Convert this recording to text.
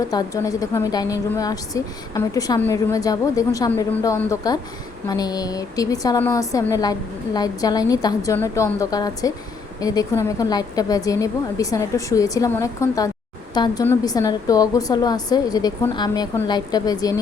তার জন্য যে দেখুন আমি ডাইনিং রুমে আসছি, আমি একটু সামনের রুমে যাব। দেখুন সামনের রুমটা অন্ধকার, মানে টিভি চালানো আছে, এমনি লাইট লাইট জ্বালাইনি, তার জন্য একটু অন্ধকার আছে। এই যে দেখুন আমি এখন লাইটটা বাজিয়ে নেব। আর বিছানায় একটু শুয়েছিলাম অনেকক্ষণ, তার জন্য বিছানার একটু অগোছালো আছে। এই যে দেখুন আমি এখন লাইটটা বেজিয়ে।